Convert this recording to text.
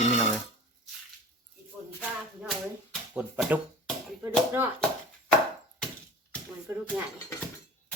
พี่น้องเอ้ย ป่นปลาพี่น้องเอ้ย ป่นปลาดุก ป่นปลาดุกน้อย ป่นปลาดุกใหญ่